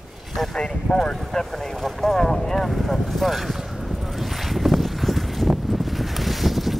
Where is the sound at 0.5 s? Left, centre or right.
Centre.